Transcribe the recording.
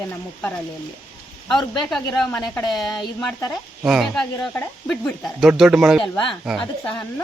ನಮ್ಮ ಉಪ್ಪರಳ್ಳಿಯಲ್ಲಿ ಅವ್ರಿಗೆ ಬೇಕಾಗಿರೋ ಮನೆ ಕಡೆ ಇದ್ ಮಾಡ್ತಾರೆ, ಬೇಕಾಗಿರೋ ಕಡೆ ಬಿಟ್ಬಿಡ್ತಾರೆ. ದೊಡ್ಡ ದೊಡ್ಡ ಮನೆ ಅಲ್ವಾ, ಅದಕ್ಕೆ ಸಹ.